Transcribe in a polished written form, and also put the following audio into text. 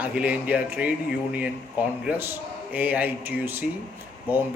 അഖിലേന്ത്യാ trade union Congress AITUC, Bombay.